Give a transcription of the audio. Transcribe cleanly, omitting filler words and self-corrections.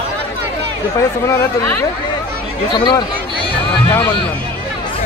जो पहले समझ रहे तो उनके जो समझ क्या मालूम।